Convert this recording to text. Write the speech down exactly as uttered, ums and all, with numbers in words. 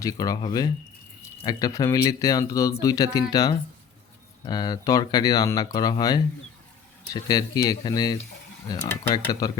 করা হবে। একটা ফ্যামিলিতে অন্তত দুইটা তিনটা তরকারি রান্না করা হয়, সেটা আর কি এখানে কয়েকটা তরকারি।